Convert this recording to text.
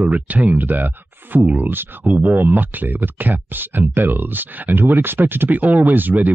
Retained their fools who wore motley with caps and bells, and who were expected to be always ready.